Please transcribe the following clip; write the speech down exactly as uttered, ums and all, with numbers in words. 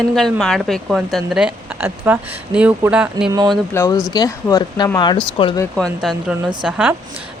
ಮಾಡಬೇಕು ಅಂತಂದರೆ ಅಥವಾ ನೀವು ಕೂಡ ನಿಮ್ಮ ಒಂದು ಬ್ಲೌಸ್ಗೆ ವರ್ಕ್ನ ಮಾಡಿಸ್ಕೊಳ್ಬೇಕು ಅಂತಂದ್ರೂ ಸಹ.